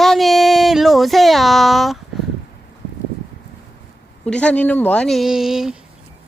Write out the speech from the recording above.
산이 일로 오세요. 우리 산이는 뭐하니?